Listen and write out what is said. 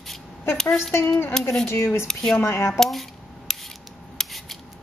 The first thing I'm going to do is peel my apple.